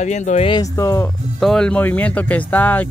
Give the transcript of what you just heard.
Viendo esto, todo el movimiento que está.